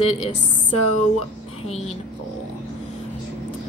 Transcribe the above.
It is so painful.